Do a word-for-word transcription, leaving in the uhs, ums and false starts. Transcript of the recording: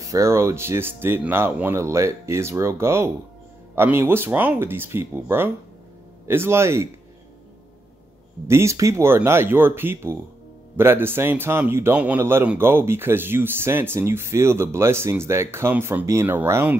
Pharaoh just did not want to let Israel go. I mean, what's wrong with these people, bro? It's like these people are not your people, but at the same time, you don't want to let them go because you sense and you feel the blessings that come from being around.